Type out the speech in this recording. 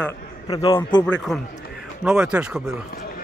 Pred ovom publikom, mnogo je teško bilo.